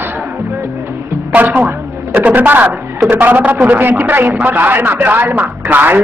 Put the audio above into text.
Pode falar. Eu tô preparada. Tô preparada pra tudo. Eu vim aqui pra isso. Pode falar. Calma, calma, calma.